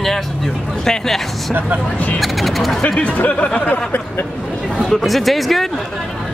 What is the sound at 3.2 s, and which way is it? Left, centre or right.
Speech, left.